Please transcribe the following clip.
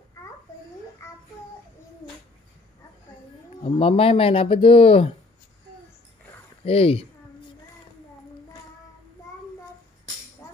Apa ni? Apa ini? Apa ini? Mamai main apa tu? Hey.